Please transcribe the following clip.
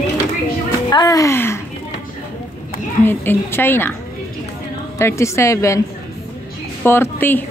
Ah. Made in China. 37. 40.